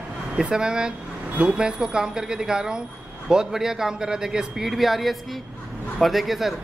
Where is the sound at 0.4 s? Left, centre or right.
Centre.